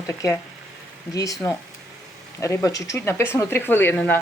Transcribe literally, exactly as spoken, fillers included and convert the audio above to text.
Таке дійсно риба чуть-чуть, написано три хвилини на.